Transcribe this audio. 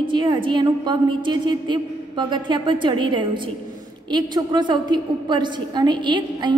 નીચે, હજી એનું પગ નીચે છે, તે પગથિયા પર ચડી રહ્યો છે. એક છોકરો સૌથી ઉપર છે અને એક અહીંયા.